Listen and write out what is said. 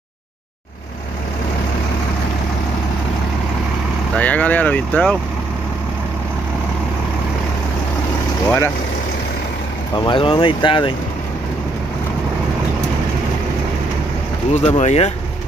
Tá aí a galera, então. Bora pra mais uma noitada, hein? 2 da manhã.